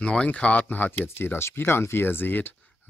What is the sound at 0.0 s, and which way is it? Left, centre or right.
Speech, centre.